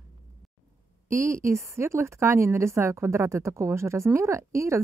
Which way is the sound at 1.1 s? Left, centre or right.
Right.